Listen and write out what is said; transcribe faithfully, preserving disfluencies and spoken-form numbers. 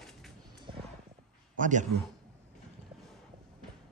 Quá đẹp luôn.